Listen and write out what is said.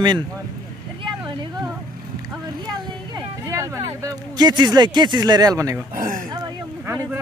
Mean? के चिजलाई real भनेको?